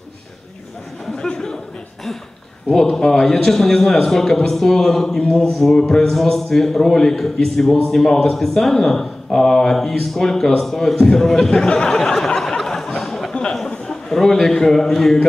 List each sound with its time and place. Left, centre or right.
2.7 s a man's voice: centre
13.3 s a sound: centre
13.7 s a man's voice: centre